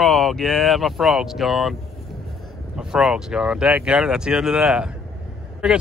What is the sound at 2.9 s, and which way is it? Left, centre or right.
Speech, centre.